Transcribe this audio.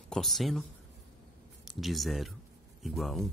Cosseno de 0 igual a 1.